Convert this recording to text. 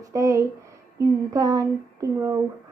Stay. You can roll.